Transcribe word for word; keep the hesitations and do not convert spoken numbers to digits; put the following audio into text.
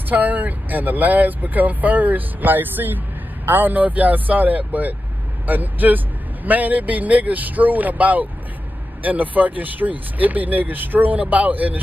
Turn and the last become first. Like, see, I don't know if y'all saw that, but uh, just, man, it be niggas strewn about in the fucking streets. It be niggas strewn about in the